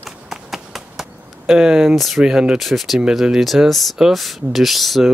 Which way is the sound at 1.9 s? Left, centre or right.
Centre.